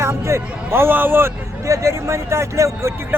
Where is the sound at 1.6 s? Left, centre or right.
Right.